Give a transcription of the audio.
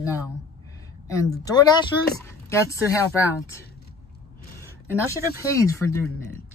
Now. And the DoorDashers gets to help out. And I should get paid for doing it.